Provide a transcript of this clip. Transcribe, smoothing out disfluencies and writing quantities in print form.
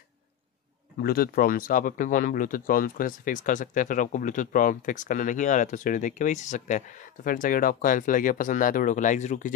Bluetooth problems. आप अपने phone में ब्लूटूथ प्रॉब्लम्स को कैसे फिक्स कर सकते हैं। फिर आपको Bluetooth problem fix करना नहीं आ रहा है तो वीडियो देख के वही सीख सकते हैं। तो फ्रेंड्स अगर आपको हेल्प लगी, पसंद आए तो वीडियो को लाइक जरूर कीजिए।